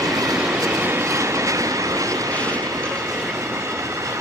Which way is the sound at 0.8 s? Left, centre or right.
Right.